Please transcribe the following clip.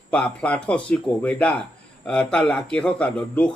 ပာ်ဖျါထီၣ်စ့ၢ်ကီးဝဲဒၣ် တၢ်လၢအကဲထီၣ်သးဒီးဒိ